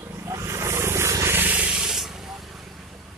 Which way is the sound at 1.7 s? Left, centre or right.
Centre.